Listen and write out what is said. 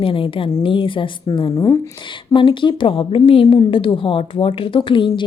నేనైతే అన్నీ వేసేస్తున్నాను. మనకి ప్రాబ్లం ఏమి ఉండదు, హాట్ వాటర్తో క్లీన్.